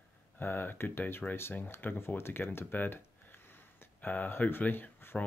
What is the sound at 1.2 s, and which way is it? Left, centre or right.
Speech, centre.